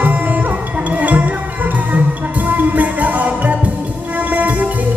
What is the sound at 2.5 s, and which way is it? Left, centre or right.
Music, right.